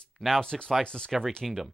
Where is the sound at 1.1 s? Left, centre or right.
Centre.